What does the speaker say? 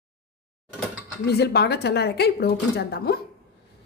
Whistle బాగా చల్లారాక ఇప్పుడు ఓపెన్ చేద్దాము.